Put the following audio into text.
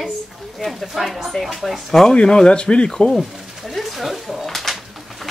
We have to find a safe place. Oh, you know, that's really cool. It is really cool.